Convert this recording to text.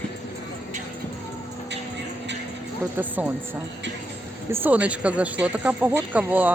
Проти сонця. І сонечко зайшло. Така погодка була.